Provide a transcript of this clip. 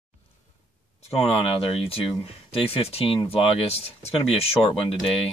What's going on out there, YouTube? Day 15 Vlogust. It's going to be a short one today.